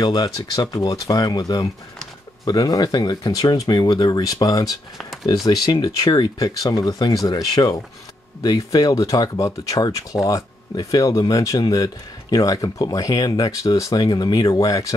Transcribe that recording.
That's acceptable, it's fine with them. But another thing that concerns me with their response is they seem to cherry pick some of the things that I show. They fail to talk about the charge cloth. They fail to mention that, you know, I can put my hand next to this thing and the meter whacks.